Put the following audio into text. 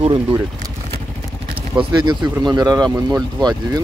Тур-эндурик. Последние цифры номера рамы 0290.